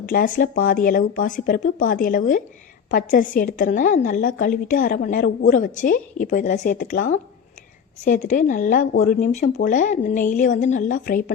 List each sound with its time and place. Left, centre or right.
0.0 s a woman's voice: left